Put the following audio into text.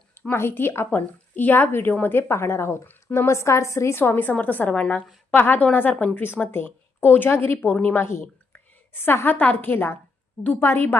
माहिती आपण या व्हिडिओमध्ये पाहणार आहोत. नमस्कार, श्री स्वामी समर्थ सर्वांना. पहा, 2025मध्ये कोजागिरी पौर्णिमा ही 6 तारखेला दुपारी.